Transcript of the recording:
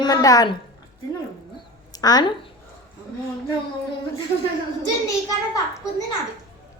ఏమంటే ఆను ఆను. నీకన్నా తక్కువ ఉంది నాది.